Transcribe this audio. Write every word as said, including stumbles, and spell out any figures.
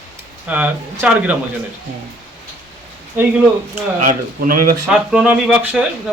আহ, চার গ্রাম ওজনের। এইগুলো আহ, আর প্রণামী বাক্স? আর প্রণামী বাক্সে।